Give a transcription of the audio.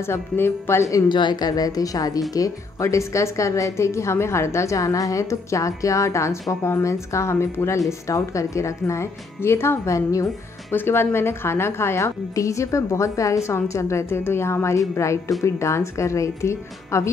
अपने पल एंजॉय कर रहे थे शादी के और डिस्कस कर रहे थे कि हमें हरदा जाना है तो क्या क्या डांस परफॉर्मेंस का हमें पूरा लिस्ट आउट करके रखना है। ये था वेन्यू। उसके बाद मैंने खाना खाया। डीजे पे बहुत प्यारे सॉन्ग चल रहे थे, तो यहाँ हमारी bride to be dance कर रही थी। अभी।